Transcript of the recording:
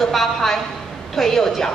8拍，退右脚。